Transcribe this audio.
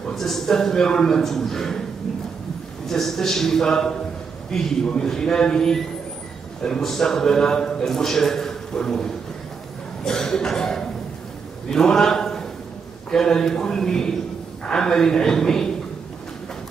وتستثمر المنتوج لتستشرف به ومن خلاله المستقبل المشرق والمضيء. من هنا كان لكل عمل علمي.